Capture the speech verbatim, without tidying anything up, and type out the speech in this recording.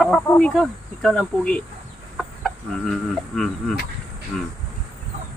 Oh, pugi ka. Ikaw lang pugi. Mm, mm, mm, mm, mm. Mm.